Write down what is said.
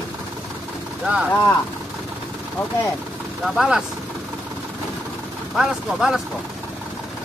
Ya. Ya. Oke. Ya, balas. Balas ko, balas ko.